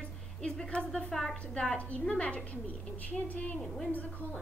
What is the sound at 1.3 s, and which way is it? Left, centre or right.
A man's voice, left.